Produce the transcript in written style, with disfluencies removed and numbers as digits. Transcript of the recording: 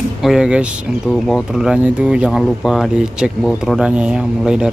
Oh ya guys, untuk baut rodanya itu jangan lupa dicek baut rodanya ya, mulai dari